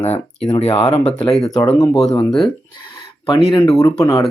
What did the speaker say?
இதனுடைய ஆரம்பத்தில் இது தொடங்கும் போது வந்து 12 உறுப்பு நாடுகள்.